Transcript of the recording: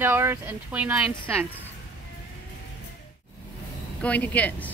$29. Going to get